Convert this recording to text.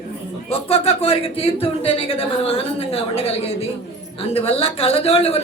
ఒక్కొక్క కోరిక తీరుతూ ఉంటేనే కదా మనం ఆనందంగా ఉండగలిగేది. అందువల్ల కళ్ళజోళ్ళు.